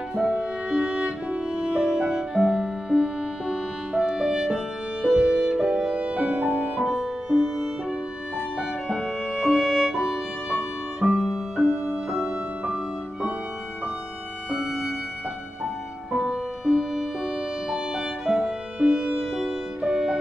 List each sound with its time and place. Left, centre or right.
0.1 s music: centre
6.5 s music: centre
11.6 s music: left
12.2 s music: right
14.5 s music: centre